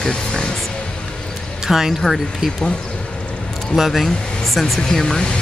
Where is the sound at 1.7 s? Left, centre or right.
Centre.